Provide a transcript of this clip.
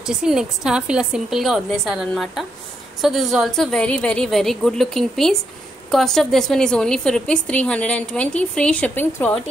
వచ్చేసి next half ఇలా సింపుల్గా వదిలేశారనమాట. So this is also very very very good looking piece. Cost of this one is only for ₹320, free shipping throughout.